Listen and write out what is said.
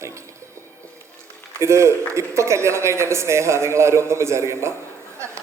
Thank you. ഇത് ഇപ്പൊ കല്യാണം കഴിഞ്ഞ എന്റെ സ്നേഹ, നിങ്ങൾ ആരും ഒന്നും വിചാരിക്കണ്ട.